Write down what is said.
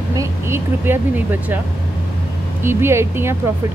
में 1 रुपया भी नहीं बचा EBIT या प्रॉफिट।